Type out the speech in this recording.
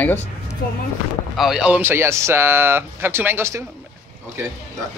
Mangoes? 4 mangoes. Oh, I'm sorry. Yes. Have 2 mangoes too? Okay.